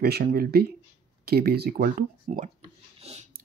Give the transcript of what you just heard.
Equation will be Kb is equal to 1.